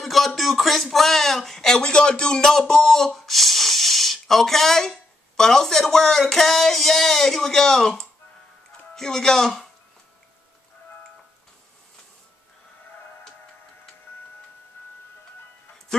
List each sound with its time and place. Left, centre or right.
0.0 s speech: centre